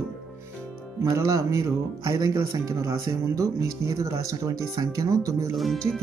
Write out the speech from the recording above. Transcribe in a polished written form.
మరలా మీరు 5 అంకెల సంఖ్యను రాసే ముందు మీ స్నేహితుడు రాసినటువంటి సంఖ్యను 9లో నుంచి